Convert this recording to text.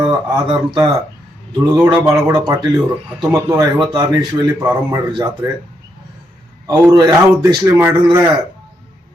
ಆದಂಥ ಧುಳಗೌಡ ಬಾಳಗೌಡ ಪಾಟೀಲ್ ಇವರು 1956ನೇ ಇಸ್ವಿಯಲ್ಲಿ ಪ್ರಾರಂಭ ಮಾಡ್ರಿ ಜಾತ್ರೆ. ಅವರು ಯಾವ ಉದ್ದೇಶದಲ್ಲಿ ಮಾಡ್ರಂದ್ರೆ.